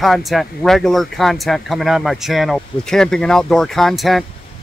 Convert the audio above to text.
Content, regular content coming on my channel with camping and outdoor content.